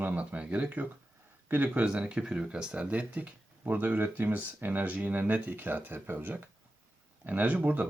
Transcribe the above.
Anlatmaya gerek yok. Glikolizden 2 piruvik asit elde ettik. Burada ürettiğimiz enerji yine net 2 ATP olacak. Enerji burada.